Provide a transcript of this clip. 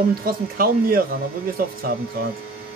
Kommen trotzdem kaum näher ran, obwohl wir Softs haben gerade.